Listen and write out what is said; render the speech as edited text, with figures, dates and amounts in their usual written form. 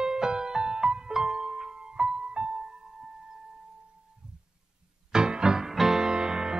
(no speech)